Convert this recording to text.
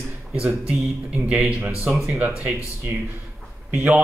Is a deep engagement, something that takes you beyond.